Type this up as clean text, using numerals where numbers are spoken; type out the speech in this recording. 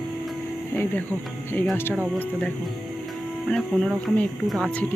এই দেখো এই গাছটার অবস্থা দেখো, মানে কোনো রকমে একটু আছে।